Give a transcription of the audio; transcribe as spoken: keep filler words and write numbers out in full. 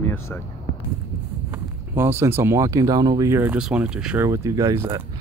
Me a sec. Well, since I'm walking down over here, I just wanted to share with you guys that.